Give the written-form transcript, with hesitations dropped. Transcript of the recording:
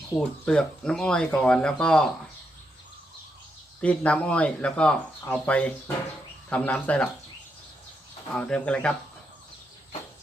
ขูดเปลือกน้ำอ้อยก่อน แล้วก็ รีดน้ำอ้อย แล้วก็เอาไป ทำน้ำไซรัป เอาเริ่มกันเลยครับ